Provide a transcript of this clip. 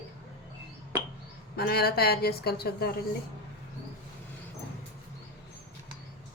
మనం ఎలా తయారు చేసుకోవాలో చూద్దాం రండి.